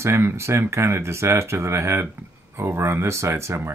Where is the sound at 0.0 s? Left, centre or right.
Right.